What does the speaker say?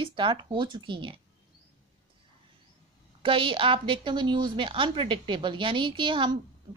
Start हो चुकी हैं। कई आप देखते होंगे न्यूज़ में अनप्रिडिक्टेबल, यानी कि हम।